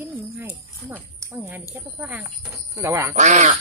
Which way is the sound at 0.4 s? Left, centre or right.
Centre.